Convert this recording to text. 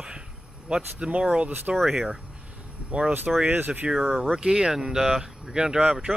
What's the moral of the story here? Moral of the story is, if you're a rookie and you're going to drive a truck,